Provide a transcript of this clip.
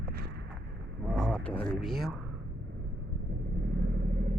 Багато грибів.